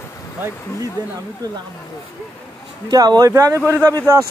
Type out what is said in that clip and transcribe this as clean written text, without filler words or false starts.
ভাই খুলি দেন, আমি তো লামবো। কে ওই ভ্যানে করে যাবি?